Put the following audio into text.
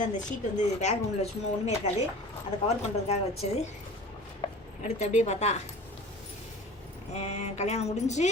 அந்த ஷீட் வந்து பேக்ரவுண்டில் சும்மா ஒன்றுமே இருக்காது, அதை கவர் பண்ணுறதுக்காக வச்சது. அடுத்து அப்படியே பார்த்தா கல்யாணம் முடிஞ்சு.